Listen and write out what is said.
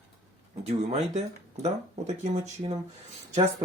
Дюйма йде, да, отаким от чином. Час.